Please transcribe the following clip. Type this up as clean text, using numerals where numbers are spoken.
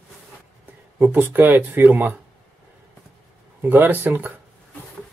Выпускает фирма Гарсинг.